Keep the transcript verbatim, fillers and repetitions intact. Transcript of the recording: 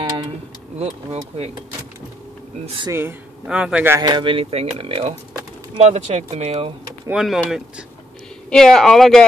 Um, look real quick and see. I don't think I have anything in the mail. Mother check the mail. One moment. Yeah, all I got.